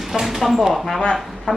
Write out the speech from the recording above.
ต้องบอกนะว่าถ้า